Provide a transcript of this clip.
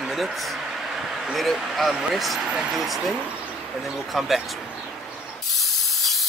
Minutes, let it rest and do its thing, and then we'll come back to it.